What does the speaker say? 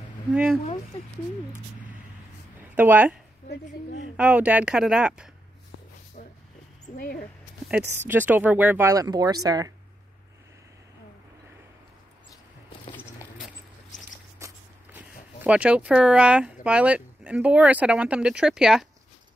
Yeah. Where's the tree? The what? Where did it go? Oh, Dad cut it up. Where? It's just over where Violet and Boris are. Watch out for Violet and Boris. I don't want them to trip ya.